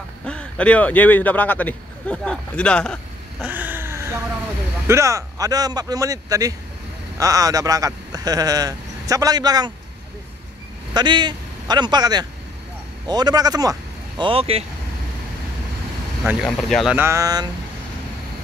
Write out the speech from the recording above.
Tadi JW sudah berangkat tadi. Sudah. Sudah, ada 40 menit tadi. Udah berangkat. Siapa lagi belakang? Tadi ada 4 katanya. Oh, udah berangkat semua. Oke. Lanjutkan perjalanan.